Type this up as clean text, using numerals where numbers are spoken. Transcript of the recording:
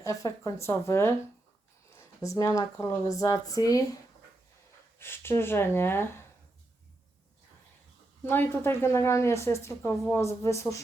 Efekt końcowy, zmiana koloryzacji, szczerzenie. No i tutaj generalnie jest tylko włos wysuszony.